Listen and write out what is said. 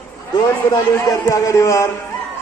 2 गुणांनी विद्यार्थी आघाडीवर.